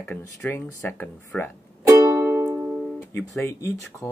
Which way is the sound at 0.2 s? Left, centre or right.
Left.